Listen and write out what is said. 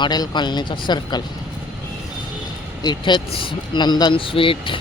Model कॉलनीचा circle, इथेच Nandan sweet.